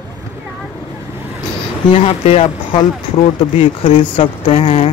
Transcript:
यहाँ पे आप फल फ्रूट भी खरीद सकते हैं।